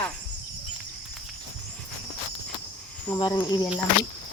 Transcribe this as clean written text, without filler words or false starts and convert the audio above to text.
இங்க பாருங்க, இது எல்லாமே.